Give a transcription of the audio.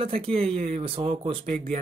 था कि ये 100 को उस पर एक दिया।